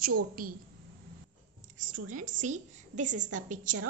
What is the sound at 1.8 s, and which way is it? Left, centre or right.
A woman's voice, right.